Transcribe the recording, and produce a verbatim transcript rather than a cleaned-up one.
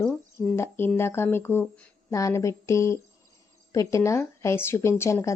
ఇందా ఇందాక మీకు నానబెట్టి పెట్టిన రైస్ చూపించాను కదా.